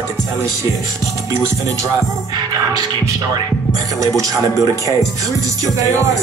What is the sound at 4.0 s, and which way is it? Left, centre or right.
Speech, right.